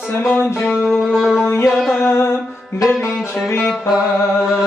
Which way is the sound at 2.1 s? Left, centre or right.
Left.